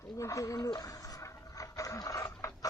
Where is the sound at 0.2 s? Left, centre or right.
Left.